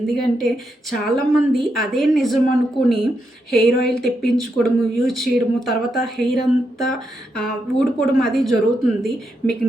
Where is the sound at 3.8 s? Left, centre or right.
Centre.